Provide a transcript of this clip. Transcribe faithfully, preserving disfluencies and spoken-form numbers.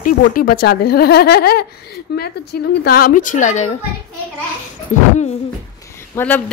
बोटी बचा दे रहा है। मैं तो छीलूंगी तो आम ही छिला जाएगा। मतलब।